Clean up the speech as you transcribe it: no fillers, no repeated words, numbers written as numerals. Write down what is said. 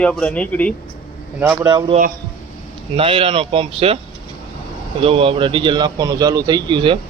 આપણે નીકળી અને આપણે આપણું આ નાયરાનો પંપ છે. જો આપણે ડીઝલ નાખવાનું ચાલુ થઈ ગયું છે.